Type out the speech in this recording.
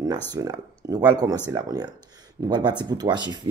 Nasyonal. Nou pral kòmanse la kounye a. Nou pral pati pou 3 chif.